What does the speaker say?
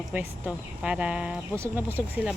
Pwesto para busog na busog sila.